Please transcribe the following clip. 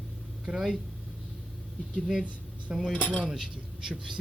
Край і кінець самої планочки, щоб всі.